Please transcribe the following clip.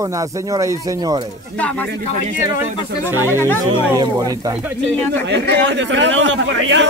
Señoras y señores. Damas y caballeros, el Barcelona. Sí, sí, bien bonita. Por allá.